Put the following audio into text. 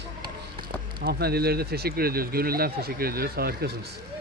Hanımefendilere de teşekkür ediyoruz. Gönülden teşekkür ediyoruz. Harikasınız.